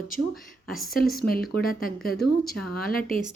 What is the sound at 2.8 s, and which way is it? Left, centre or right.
Speech, left.